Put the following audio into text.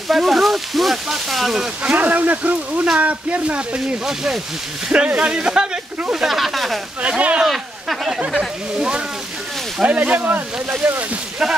Cruz, cruz. Agarra una cruz, una pierna, Peñín. En calidad de cruz. Ahí la llevan, ahí la llevan.